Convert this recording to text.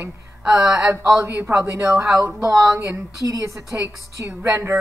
All of you probably know how long and tedious it takes to render.